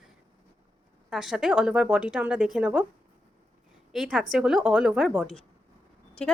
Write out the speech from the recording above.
তার সাথে all over বডিটা আমরা দেখে নেব। এই থাকছে হলো all over body, ঠিক আছে।